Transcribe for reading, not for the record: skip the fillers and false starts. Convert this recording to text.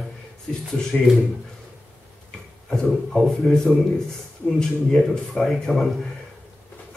sich zu schämen. Also Auflösung ist ungeniert und frei, kann man.